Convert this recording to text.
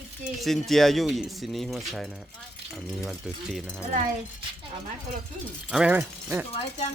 ซินเจียยู่อี่ซินนี้ฮวดไช้นะฮะอันนี้วันตรุษจีนนะครับ อะไร เอาไหมคนละครึ่ง เอาไหมเอาไหมแม่ สวยจัง